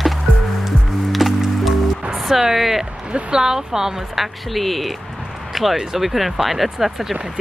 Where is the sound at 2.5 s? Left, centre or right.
Centre.